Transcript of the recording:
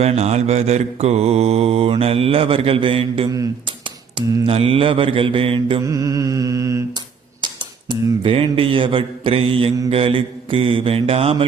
ஆள்வதற்கோ நல்லவர்கள் வேண்டும், நல்லவர்கள் வேண்டும். வேண்டியவற்றை எங்களுக்கு வேண்டாமல்.